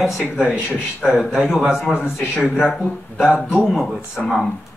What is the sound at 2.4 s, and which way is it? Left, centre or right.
Speech, centre.